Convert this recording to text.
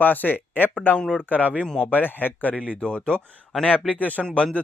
પાસે app download કરાવી mobile hack કરી લીધો હતો અને એપ્લિકેશન બંધ.